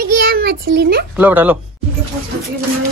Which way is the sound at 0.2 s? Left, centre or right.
Right.